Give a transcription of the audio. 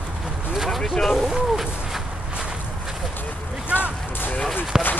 Micha! Micha! Okay.